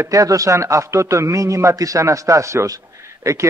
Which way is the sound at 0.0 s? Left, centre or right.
Right.